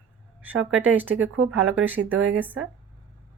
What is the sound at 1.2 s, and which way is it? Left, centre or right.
A woman's voice, right.